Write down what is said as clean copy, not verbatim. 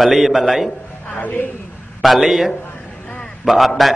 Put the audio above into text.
បាលីបាលីបាលីបើអត់ដាក់។